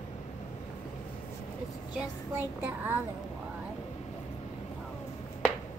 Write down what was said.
It's just like the other one.